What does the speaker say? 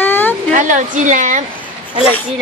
Hello จีแลม Hello จี